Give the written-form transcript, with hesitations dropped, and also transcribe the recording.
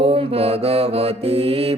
ભગવતે.